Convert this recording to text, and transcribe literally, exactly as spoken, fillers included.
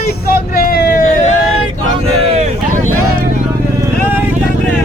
Congress! Congress!